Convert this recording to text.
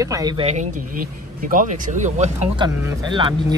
Chiếc này về thì anh chị chỉ có việc sử dụng thôi, không có cần phải làm gì nhiều.